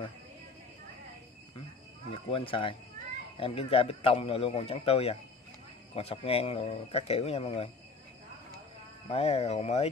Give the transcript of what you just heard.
Nhật quên xài. Em kiểm tra bít tông rồi luôn còn trắng tươi à, còn sọc ngang rồi các kiểu nha mọi người. Máy còn mới.